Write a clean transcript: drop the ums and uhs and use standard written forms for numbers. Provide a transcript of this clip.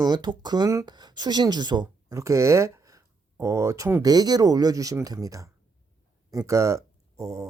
토큰 수신 주소 이렇게 총 4개로 올려주시면 됩니다. 그러니까.